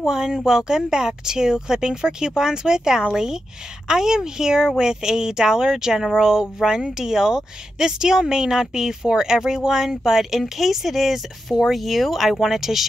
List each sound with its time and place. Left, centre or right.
0.0 s speech: centre